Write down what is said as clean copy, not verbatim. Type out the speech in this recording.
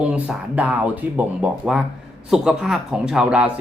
องศาดาวที่บ่งบอกว่าสุขภาพของชาวราศ